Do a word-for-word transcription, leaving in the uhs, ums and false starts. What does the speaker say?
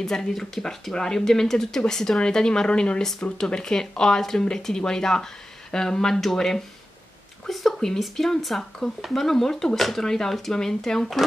Dei trucchi particolari. Ovviamente tutte queste tonalità di marroni non le sfrutto perché ho altri ombretti di qualità eh, maggiore. Questo qui mi ispira un sacco, vanno molto queste tonalità ultimamente, è un colore.